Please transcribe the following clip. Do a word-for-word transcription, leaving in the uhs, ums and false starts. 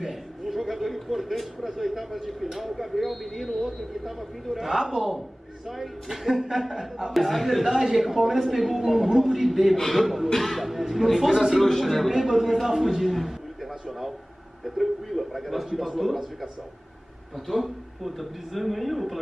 Um jogador importante para as oitavas de final, Gabriel Menino, outro que estava pendurado. Tá bom. Sai. A verdade é que o Palmeiras pegou um grupo de bêbados. Se não fosse esse grupo de bêbados, nós tava fudido. Internacional é tranquila para garantir a sua classificação. Empatou? Pô, tá brisando aí, ô.